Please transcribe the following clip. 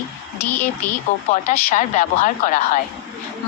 DAP ও potash সার ব্যবহার করা হয়।